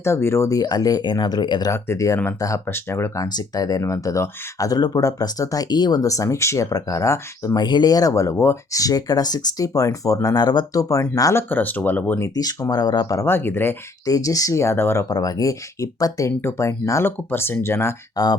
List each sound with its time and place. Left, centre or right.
0.0 s speech: left
0.5 s speech: left
1.7 s speech: left
3.2 s speech: left
7.5 s speech: left
10.4 s speech: left
10.8 s speech: left
11.3 s speech: left
12.3 s speech: left
13.2 s speech: left
14.0 s speech: left
15.1 s speech: left
18.2 s speech: left